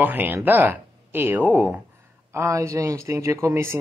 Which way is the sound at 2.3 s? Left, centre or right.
Right.